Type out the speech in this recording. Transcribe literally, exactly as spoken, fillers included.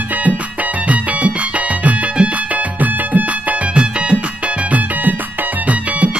(no speech)